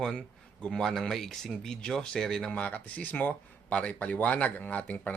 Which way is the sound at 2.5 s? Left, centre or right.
Left.